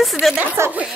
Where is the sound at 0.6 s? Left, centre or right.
Right.